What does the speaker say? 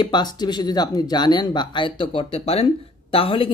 এই পাঁচটি বিষয় যদি আপনি জানেন বা আয়ত্ত করতে পারেন তাহলে।